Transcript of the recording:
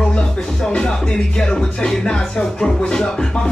Roll up and shown up. Any ghetto would tell you Nas help grow us up. My